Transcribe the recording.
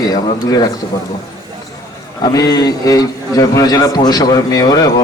আমরা দূরে রাখতে পারবো। আমি এই জয়পুরহাট জেলা পৌরসভার মেয়র এবং